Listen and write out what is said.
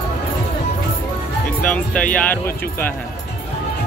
एकदम तैयार हो चुका है।